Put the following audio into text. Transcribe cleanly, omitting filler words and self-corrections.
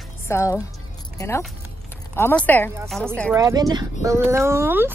So, you know, almost there. Almost there. We grabbing balloons.